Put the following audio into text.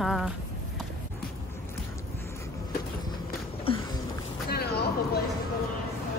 Not an awful place to go.